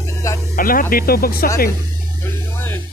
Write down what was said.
Ang lahat dito bagsak eh.